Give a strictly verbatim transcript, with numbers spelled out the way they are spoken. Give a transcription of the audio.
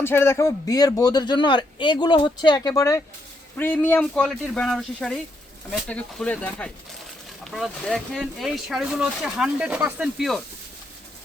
শাড়ি দেখাবো বিয়ের বউদের জন্য। আর এগুলো হচ্ছে একেবারে প্রিমিয়াম কোয়ালিটির বেনারসি শাড়ি। আমি একটাকে খুলে দেখাই, আপনারা দেখেন। এই শাড়িগুলো হচ্ছে hundred percent pure.